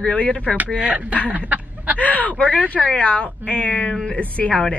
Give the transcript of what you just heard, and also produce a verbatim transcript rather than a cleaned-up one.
Really inappropriate, but we're gonna try it out mm-hmm. and see how it